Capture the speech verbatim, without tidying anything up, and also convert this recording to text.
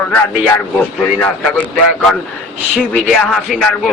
দিয়ার গোস্ত দিয়ে নাস্তা করতো, এখন শিবিরে হাসিনার।